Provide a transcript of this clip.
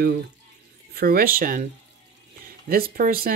fruition, this person